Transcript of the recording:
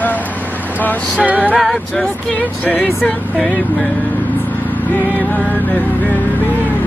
Or should I just keep chasing pavements, even if it